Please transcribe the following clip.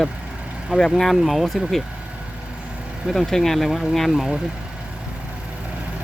เอาแบบงานเหมาสิลูกพี่ ไม่ต้องใช้งานอะไรมาเอางานเหมาสิ